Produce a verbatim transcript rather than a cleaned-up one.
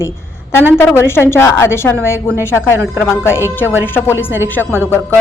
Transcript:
त्यानंतर वरिष्ठांच्या आदेशान्वये गुन्हे शाखा युनिट क्रमांक एकचे वरिष्ठ पोलीस निरीक्षक मधुकर.